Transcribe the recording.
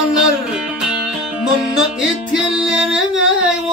Munda etkenleriň.